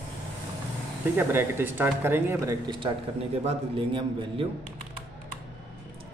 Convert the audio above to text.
ठीक है, bracket start करेंगे। ब्रैकेट स्टार्ट करने के बाद लेंगे हम वैल्यू।